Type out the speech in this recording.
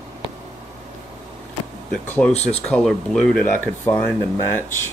The closest color blue that I could find to match